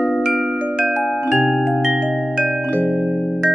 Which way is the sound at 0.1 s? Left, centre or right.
Centre.